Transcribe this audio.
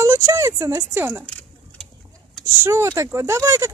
Получается, Настена? Что такое? Давай как.